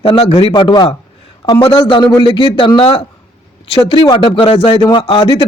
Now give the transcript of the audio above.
त्यांना घरी पाठवा. अंबादास दानवे बोलले की त्यांना छत्री वाटप करायचं आहे, तेव्हा आदित्य.